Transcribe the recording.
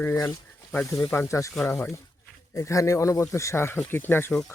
মাধ্যমে পান চাষ করা হয়। এখানে অনবদ্য সার, কীটনাশক।